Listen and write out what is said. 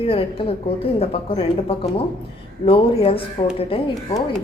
கீழே red colour கோர்த்து இந்த பக்கம் ரெண்டு பக்கமும் லோரியல்ஸ் போட்டுட்டேன். இப்போது.